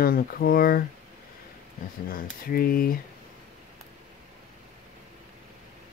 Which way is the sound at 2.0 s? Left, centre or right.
Left.